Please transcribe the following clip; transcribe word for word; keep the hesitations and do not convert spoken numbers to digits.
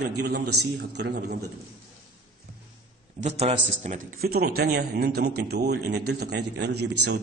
ما تجيب ال lambda C هتقارنها بال lambda two. ده الطريقة ال systematic. في طرق تانية ان انت ممكن تقول ان ال delta kinetic energy بتساوي.